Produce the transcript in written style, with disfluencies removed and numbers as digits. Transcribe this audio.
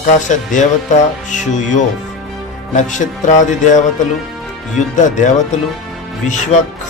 ఆకాశ దేవత షూయోఫ్, నక్షత్రాది దేవతలు, యుద్ధ దేవతలు, విశ్వ.